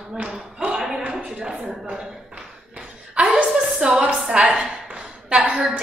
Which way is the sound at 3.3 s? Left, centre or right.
Centre.